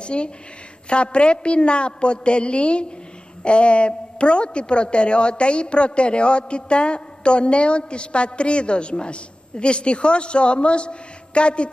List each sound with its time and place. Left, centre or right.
0.0 s a woman's voice: left